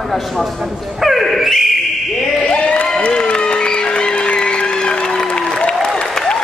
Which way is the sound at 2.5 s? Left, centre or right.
Left.